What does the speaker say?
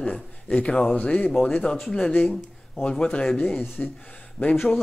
écrasé, bon, on est en dessous de la ligne. On le voit très bien ici. Même chose.